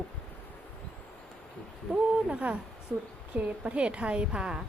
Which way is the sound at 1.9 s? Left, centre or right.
Right.